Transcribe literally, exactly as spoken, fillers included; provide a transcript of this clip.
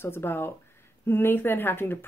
So it's about Nathan having to